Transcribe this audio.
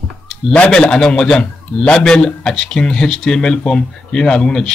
Label a nan wajen, label a cikin HTML form yana nuna.